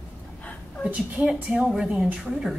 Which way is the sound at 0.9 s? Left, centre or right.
Centre.